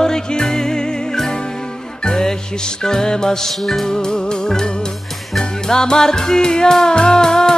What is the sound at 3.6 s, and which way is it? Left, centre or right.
Music, centre.